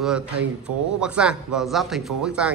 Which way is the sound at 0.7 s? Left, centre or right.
Right.